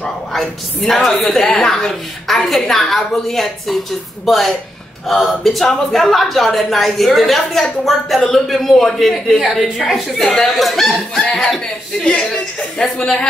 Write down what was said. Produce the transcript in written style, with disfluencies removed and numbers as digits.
I just could not. I could not. I really had to just, but bitch, I almost got lockjaw that night. You definitely had to work that a little bit more than you. That's when that happened. That's when that